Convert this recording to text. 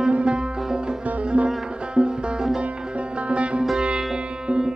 (no speech)